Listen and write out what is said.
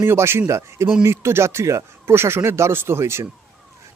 বাসিন্দা এবং নিত্যযাত্রীরা প্রশাসনের দ্বারস্থ হয়েছেন।